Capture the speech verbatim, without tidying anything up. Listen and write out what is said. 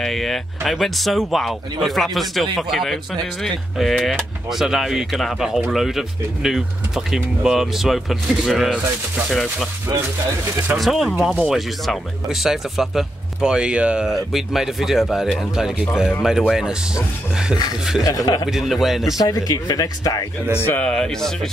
Yeah, it went so well. The flapper's still fucking open, isn't it? Yeah. So now you're gonna have a whole load of new fucking worms to open with a fucking opener. So my mum always used to tell me. We saved the flapper by, uh, we made a video about it and played a gig there, made awareness. We did an awareness. We played a gig the next day. It's, uh, it's, it's